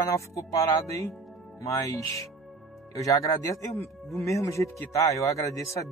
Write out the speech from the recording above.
Canal ficou parado aí, mas eu já agradeço, do mesmo jeito que tá, eu agradeço a